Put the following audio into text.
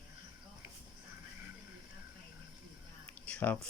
ครับ